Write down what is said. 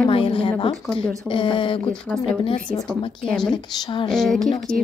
المهم هذا قلت لكم درتهم. قلت لكم البنات المكياج هذاك ال chargé. كيف كيف.